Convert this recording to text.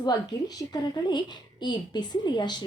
ಗಿರಿಶಿಖರಗಳೇ ಈ ಬಿಸಿಲೆಯ ಶ್ರೀ.